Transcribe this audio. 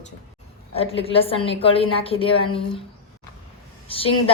એટલી લસણની કળી નાખી દેવાની. શિંગદાણા.